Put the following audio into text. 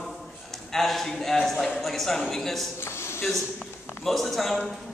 Attitude as like a sign of weakness, because most of the time.